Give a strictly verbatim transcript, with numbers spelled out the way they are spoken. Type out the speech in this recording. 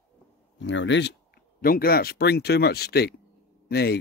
There it is. Don't get that spring too much stick. There you